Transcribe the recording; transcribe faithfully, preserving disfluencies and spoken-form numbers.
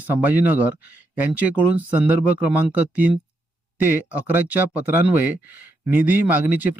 संभाजीनगर यांचेकडून संदर्भ क्रमांक तीन ते अकराच्या पत्रान्वये निधी मागणीचे.